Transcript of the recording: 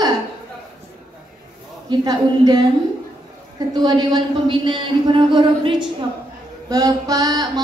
Kita undang Ketua Dewan Pembina Diponegoro Bridge Club, Bapak.